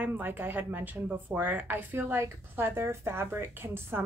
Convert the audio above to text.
Like I had mentioned before, I feel like pleather fabric can